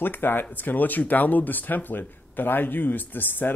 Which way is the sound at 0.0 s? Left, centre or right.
Left.